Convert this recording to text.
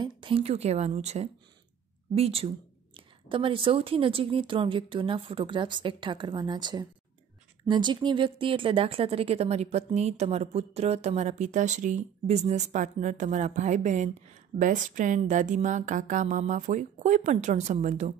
Thank you કહેવાનું છે. બીજું, તમારી સૌથી નજીકની ત્રણ વ્યક્તિઓના ફોટોગ્રાફ્સ એકઠા કરવાના છે. નજીકની વ્યક્તિ એટલે દાખલા તરીકે તમારી પત્ની, તમારો પુત્ર, તમારા પિતાશ્રી, બિઝનેસ પાર્ટનર, તમારા ભાઈ બહેન, બેસ્ટ ફ્રેન્ડ, દાદીમા, કાકા, મામા, ફોઈ, કોઈ પણ ત્રણ સંબંધો.